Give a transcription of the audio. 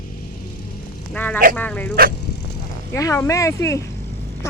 น่ารักมากเลยลูก อย่าเห่าแม่สิ